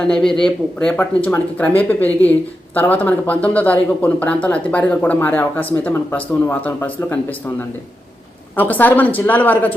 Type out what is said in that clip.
అనేవి రేపటి నుంచి మనకి క్రమేపీ పెరిగి తర్వాత మనకి 19వ తారీఖు కొన్ని ప్రాంతాలు అతి భారీగా కూడా మారే అవకాశం అయితే మనకు ప్రస్తుతం ఉన్న వాతావరణ పరిస్థితులు కనిపిస్తుందండి. ఒకసారి మనం జిల్లాల వారీగా.